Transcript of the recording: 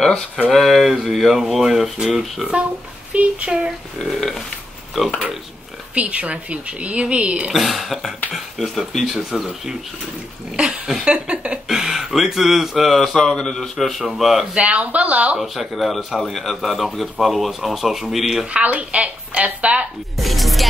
That's crazy. Young Boy and Future. Soap feature. Yeah. Go crazy, man. Featuring Future. You mean? It's the feature to the future. You feel? Link to this song in the description box. Down below. Go check it out. It's Holly and S. Dot. Don't forget to follow us on social media. Holly X S Dot. Bitches got.